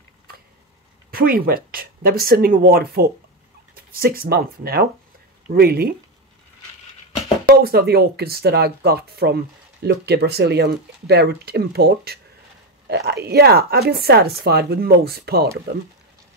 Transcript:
Pre-wet. They were sitting in water for 6 months now. Really. Most of the orchids that I got from Lucke Brazilian Bareroot Import, yeah, I've been satisfied with most part of them.